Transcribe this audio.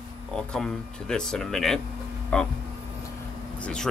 I'll come to this in a minute. Because it's